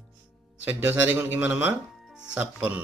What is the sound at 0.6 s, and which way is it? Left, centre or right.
Speech, right.